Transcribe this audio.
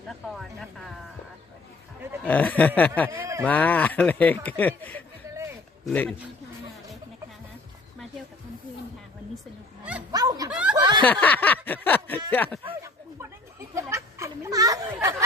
นครนะคะ สวัสดีค่ะ มาเล็ก เล็ก สวัสดีค่ะเล็กนะคะ มาเที่ยวกับเพื่อนๆค่ะ วันนี้สนุกมาก